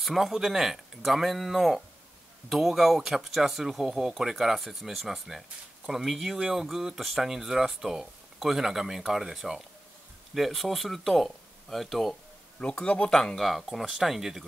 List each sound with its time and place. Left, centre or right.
0.0 s speech: centre
12.5 s speech: centre